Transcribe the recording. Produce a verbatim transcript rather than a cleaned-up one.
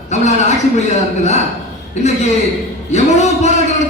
தமிழ்நாடு ஆட்சி மொழியா இருக்குதா? இன்னைக்கு எவ்வளவு போராட்டம்.